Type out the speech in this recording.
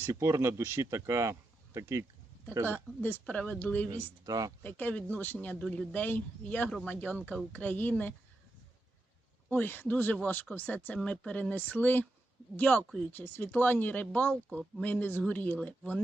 Сих пор на душі такий Така несправедливість, да. таке відношення до людей. Я громадянка України. Ой, дуже важко все це ми перенесли. Дякуючи Світлані Рибалко, ми не згоріли. Вони